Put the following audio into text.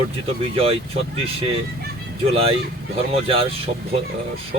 অর্জিত বিজয় 36শে জুলাই ধর্মযার সভ্য।